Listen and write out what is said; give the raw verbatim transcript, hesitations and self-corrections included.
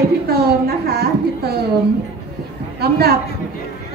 พี่เติมนะคะพี่เติม ลำดับ